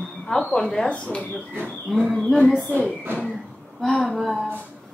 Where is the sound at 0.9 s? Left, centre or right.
Left.